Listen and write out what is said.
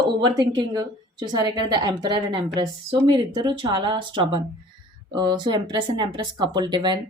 Over thinking చూసారు ఇక్కడ, the Emperor and Empress. So మీరిద్దరూ చాలా stubborn. So Empress and Empress couple divine.